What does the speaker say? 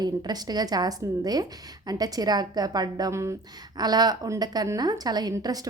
ఇంట్రెస్ట్గా చేస్తుంది. అంటే చిరాకుగా పడడం అలా ఉండకన్నా చాలా ఇంట్రెస్ట్.